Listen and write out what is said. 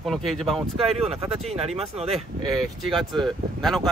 この掲示板を使えるような形になりますので、7月7日。